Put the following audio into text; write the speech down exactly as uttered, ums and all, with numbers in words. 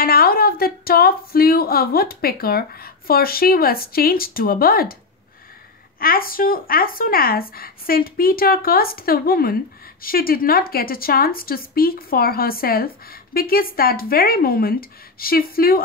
And out of the top flew a woodpecker, for she was changed to a bird. As, so, as soon as Saint Peter cursed the woman, she did not get a chance to speak for herself, because that very moment she flew.